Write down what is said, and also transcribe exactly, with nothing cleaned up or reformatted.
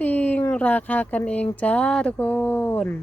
ติงราคากันเองจ้าทุกคน